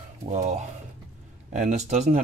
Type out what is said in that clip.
Well, and this doesn't have